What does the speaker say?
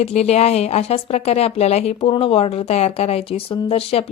घेतलेली आहे. अशाच प्रकारे आपल्याला ही पूर्ण बॉर्डर तयार करायची. सुंदरशी आपली.